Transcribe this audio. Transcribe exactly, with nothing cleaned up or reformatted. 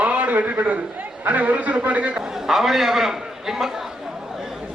மாடு வெற்றி பெற்றது. அண்ணே, ஒரு நிமிஷம் நிப்பாட்டுங்க. அவனியாபுரம் இம்ம.